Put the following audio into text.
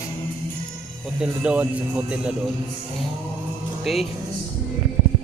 Hotel na doon, sa hotel na doon. Okay.